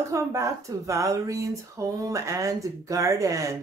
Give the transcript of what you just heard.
Welcome back to Valerine's Home and Garden.